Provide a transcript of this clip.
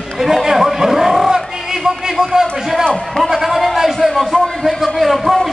Ik denk, Rodney Evel Knievel Kuipers, jawel. Maar we kan hem inlijsten, want zo lief heeft ook weer een.